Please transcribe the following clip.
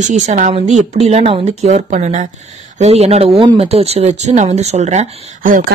டிசீஸை நான் வந்து எப்படிலாம் நான் வந்து கியூர் பண்ணினேன், அதாவது என்னோட ஓன் மெத்தட்ஸை வச்சு நான் வந்து சொல்கிறேன். அதை.